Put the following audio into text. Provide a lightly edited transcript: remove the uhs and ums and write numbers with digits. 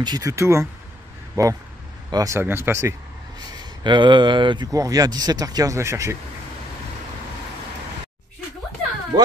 Petit toutou, hein. Bon, ah, ça va bien se passer. Du coup, on revient à 17h15 la chercher. Je suis content. Bon.